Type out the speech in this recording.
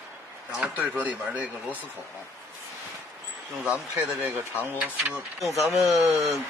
然后对准里边这个螺丝孔，用咱们配的这个长螺丝，用咱们。